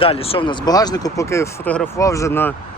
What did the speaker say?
Далі, що в нас в багажнику, поки фотографував вже на.